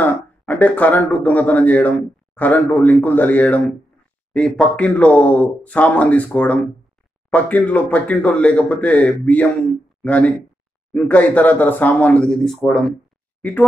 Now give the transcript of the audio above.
అంటే కరెంటు దొంగతనం చేయడం, కరెంటు లింకులు తలిగేయడం, ఈ పక్కింట్లో సామాన్ తీసుకోవడం, పక్కింటోళ్ళు లేకపోతే బియ్యం కానీ ఇంకా ఇతరత్ర సామాన్లు తీసుకోవడం. ఇటువంటి.